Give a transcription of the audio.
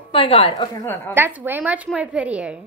My god. Okay, hold on. That's way much more prettier.